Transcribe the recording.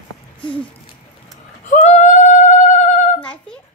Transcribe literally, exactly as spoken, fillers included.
Can I see it?